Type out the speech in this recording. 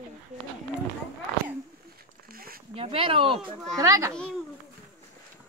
Ya, pero traga.